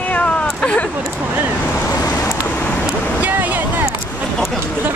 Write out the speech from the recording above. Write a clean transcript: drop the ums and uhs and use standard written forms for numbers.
Yeah, there.